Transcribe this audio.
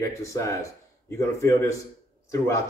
Exercise. You're going to feel this throughout.